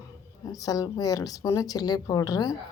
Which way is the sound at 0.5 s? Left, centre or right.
Centre.